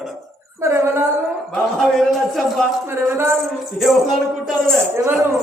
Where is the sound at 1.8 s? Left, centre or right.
Centre.